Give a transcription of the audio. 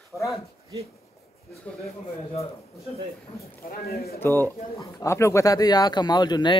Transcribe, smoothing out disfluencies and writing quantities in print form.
जी, इसको देखो, मैं जा रहा हूँ। तो आप लोग बता दें यहाँ का माहौल जो नए।